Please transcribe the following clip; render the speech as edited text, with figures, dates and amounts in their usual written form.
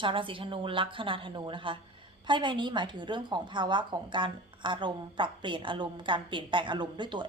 ชาวราศีธนูลัคนาธนูนะคะไพ่ใบนี้หมายถึงเรื่องของภาวะของการอารมณ์ ปรับเปลี่ยนอารมณ์การเปลี่ยนแปลงอารมณ์ด้วยตัว